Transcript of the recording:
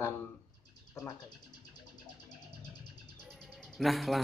Tenaga. Nah,